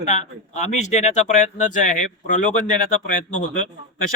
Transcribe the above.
आमिष देण्याचा प्रयत्न जे आहे, प्रलोभन देण्याचा प्रयत्न होतं. कशा